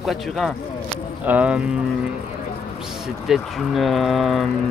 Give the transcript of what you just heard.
Pourquoi Turin? C'était une.